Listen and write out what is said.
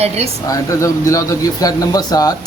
Address? Address दिला होता की फ्लॅट नंबर 7.